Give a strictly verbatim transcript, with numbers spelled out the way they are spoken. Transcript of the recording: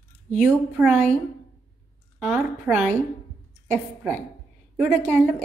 U prime, R prime, F prime. ഇവിടെയൊക്കെയാണെങ്കിലും.